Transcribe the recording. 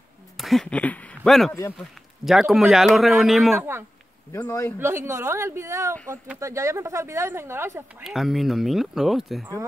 Bueno, ya como ya los reunimos. Juan. Yo no, hijo. Los ignoró en el video, porque usted, ya había pasado el video y nos ignoró y se fue. A mí no me ignoró usted.